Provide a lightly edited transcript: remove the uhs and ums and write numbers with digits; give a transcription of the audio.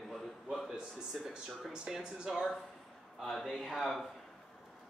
What the specific circumstances are. They have.